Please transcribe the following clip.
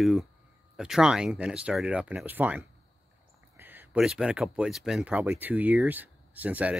Of trying, then it started up and it was fine. But it's been probably 2 years since that.